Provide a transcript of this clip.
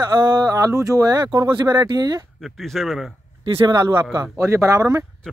आलू जो है कौन कौन सी वैरायटी है ये? ये T7 है। T7 आलू आपका। और ये बराबर में?